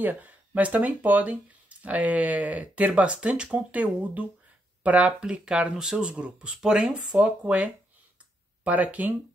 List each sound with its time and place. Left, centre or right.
0.0 s speech: right; by 3.5 s centre
3.5 s speech: right